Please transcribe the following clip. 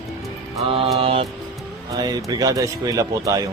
At ay Brigada Eskwela po tayo.